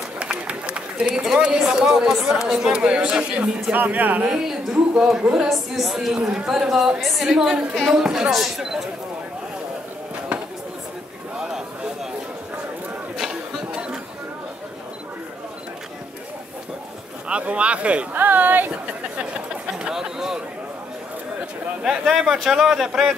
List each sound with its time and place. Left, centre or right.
0.2 s run: right
1.2 s speech: centre
3.7 s speech: right
4.3 s speech: centre
5.5 s speech: centre
7.3 s speech: centre
11.3 s a sound: centre
17.3 s speech: right
18.1 s speech: right
19.9 s speech: centre
21.8 s speech: centre